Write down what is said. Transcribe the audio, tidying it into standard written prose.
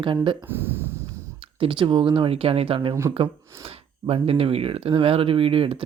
കണ്ട് തിരിച്ചു പോകുന്ന വഴിക്കാണ് ഈ തണ്ണീർമുക്കം ബണ്ടിന്റെ വീഡിയോ എടുത്തത്. ഇന്ന് വേറൊരു വീഡിയോ എടുത്തിട്ട്.